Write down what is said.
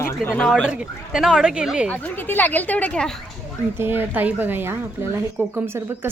त्यांना ऑर्डर केली आहे. अजून किती लागेल तेवढे घ्या. इथे ताई बघा या आपल्याला हे कोकम सरबत.